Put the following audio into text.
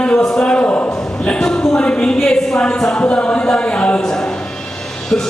వస్తాడో లటుక్కుమని మింగేసి వాడిని చంపుదామని దాని ఆలోచన. కృష్ణ.